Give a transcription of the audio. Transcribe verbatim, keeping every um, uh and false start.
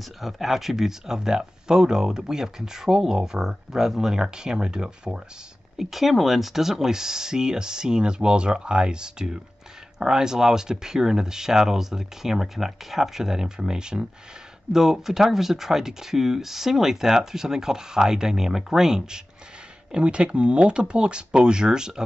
Of attributes of that photo that we have control over rather than letting our camera do it for us. A camera lens doesn't really see a scene as well as our eyes do. Our eyes allow us to peer into the shadows that the camera cannot capture that information, though photographers have tried to, to simulate that through something called high dynamic range. And we take multiple exposures of